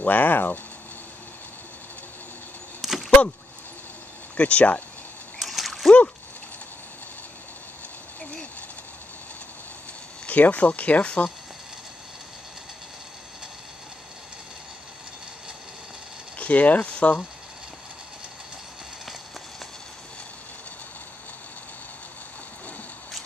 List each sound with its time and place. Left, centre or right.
0.0 s speech: left
2.8 s a sound: centre
4.4 s speech: left
5.4 s splash: centre
10.2 s speech: left
16.3 s speech: left